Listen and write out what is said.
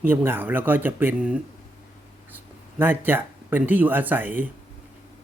เงียบเหงาแล้วก็จะเป็น น่าจะเป็นที่อยู่อาศัย